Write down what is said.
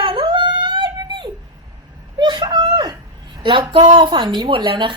น่ารักดูดิ แล้วก็ฝั่งนี้หมดแล้วนะคะ